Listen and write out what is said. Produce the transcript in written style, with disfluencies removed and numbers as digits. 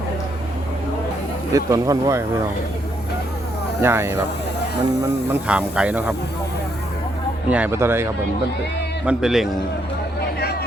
ติดต้นคอนวอยครับพี่น้อง ใหญ่แบบมันขามไกลเนาะครับ ใหญ่ไปเท่าไรครับมันไปเล่ง